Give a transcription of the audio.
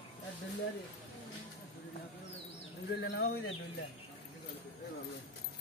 Dhoilla na óiye, dhoilla.